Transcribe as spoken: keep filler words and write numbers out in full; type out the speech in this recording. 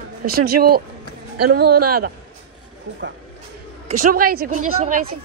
باش نجيبو الموناضه. كوكا. شنو بغيتي؟ قول لي شنو بغيتي.